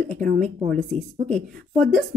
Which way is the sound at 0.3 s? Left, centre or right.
Right.